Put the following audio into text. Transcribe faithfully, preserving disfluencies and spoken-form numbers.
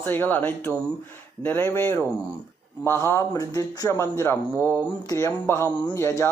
ஆசைகள் அனைத்தும் நிறைவேறும். மகா மிருத்யுஞ்சய மந்திரம். ஓம் திரியம்பகம் யஜா.